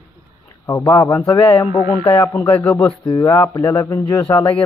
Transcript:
अहो, बाबांचा व्यायाम बघून काय आपण काय गप बसतोय? आपल्याला पण जोश आला.